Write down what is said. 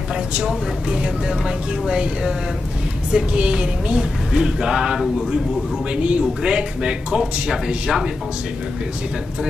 Прочел перед могилой Сергея Еремии. Bulgare ou Roumanie ou grec, mais copte, j'y avais jamais pensé. Donc, c'était très